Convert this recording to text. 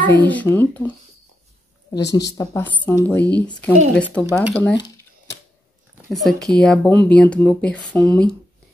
Vem junto. A gente tá passando aí. Isso aqui é um prestobarba, né? Essa aqui é a bombinha do meu perfume.